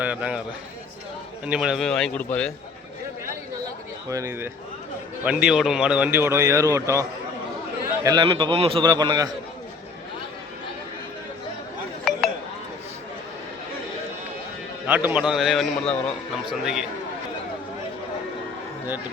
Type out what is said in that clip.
தாங்க வண்டி மாடு எல்லாமே வாங்கி கொடுப்பாரு. போயினுக்குது. வண்டி ஓடும் மாடு, வண்டி ஓடும், ஏறு ஓட்டம் எல்லாமே பர்ஃபார்மன்ஸ் சூப்பராக பண்ணுங்க. நாட்டு மாடு தான் நிறைய வண்டி மாடு தான் வரும் நம்ம சந்தைக்கு. ரேட்டு.